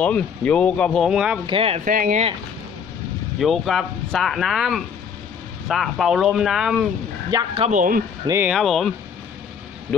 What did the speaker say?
ผมอยู่กับผมครับแค่แซงแงะ อยู่กับสระน้ำ สระเป่าลมน้ำยักษ์ครับผมนี่ครับผม